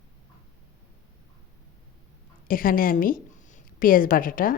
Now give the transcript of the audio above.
এখানে আমি পেঁয়াজ বাটাটা